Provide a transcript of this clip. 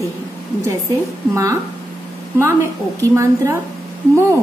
हैं। जैसे माँ, माँ में ओ की मात्रा, मो।